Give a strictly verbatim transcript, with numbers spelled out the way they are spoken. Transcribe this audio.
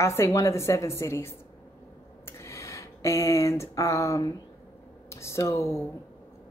I'll say one of the seven cities. And um, so.